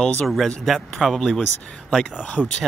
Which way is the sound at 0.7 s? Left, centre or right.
Centre.